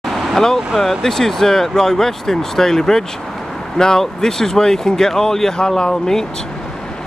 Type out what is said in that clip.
Hello, this is Roy West in Stalybridge. Now this is where you can get all your halal meat.